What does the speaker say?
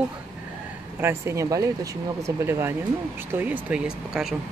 Растения болеют, очень много заболеваний. Ну, что есть, то есть, покажу.